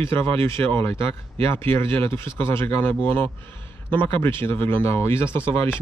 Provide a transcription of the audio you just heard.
Filtra walił się olej, tak? Ja pierdzielę, tu wszystko zażygane było, no makabrycznie to wyglądało. I zastosowaliśmy.